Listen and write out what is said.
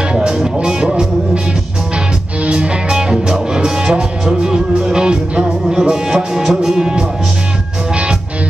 Can't hold a grudge. You know that I talk too little, you know that I think too much.